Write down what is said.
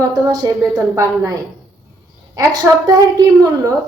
গত মাসে বেতন পান নাই। এক সপ্তাহের কি মূল্য?